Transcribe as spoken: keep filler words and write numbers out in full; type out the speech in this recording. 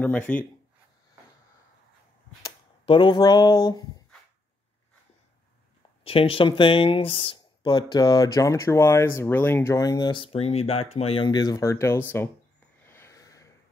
My feet. But overall, changed some things, but uh, geometry-wise, really enjoying this, bringing me back to my young days of hardtails. So.